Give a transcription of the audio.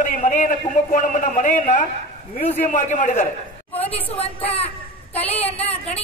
ಈ ಮನೆಯನ್ನ, ಕುಂಭಕೋಣಂನ ಮನೆಯನ್ನ ಮ್ಯೂಸಿಯಂ ಆಗಿ ಮಾಡಿದ್ದಾರೆ. ಬೋಧಿಸುವಂತ ಕಲೆಯನ್ನ.